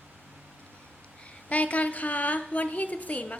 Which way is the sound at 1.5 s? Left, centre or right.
Left.